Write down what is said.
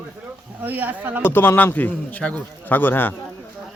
তোমার নাম কি? সাগর। সাগর, হ্যাঁ।